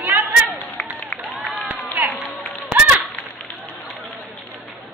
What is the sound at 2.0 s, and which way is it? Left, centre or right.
Run, right.